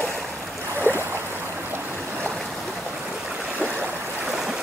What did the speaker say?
(no speech)